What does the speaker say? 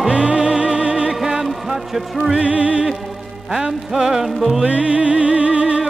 He can touch a tree and turn the leaves.